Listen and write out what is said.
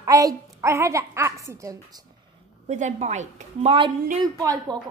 I had an accident with a bike. My new bike I got.